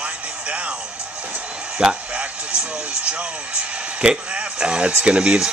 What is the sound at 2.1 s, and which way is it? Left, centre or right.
Vehicle, right.